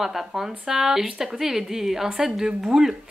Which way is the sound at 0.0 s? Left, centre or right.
Centre.